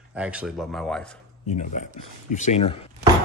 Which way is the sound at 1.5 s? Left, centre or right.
Left.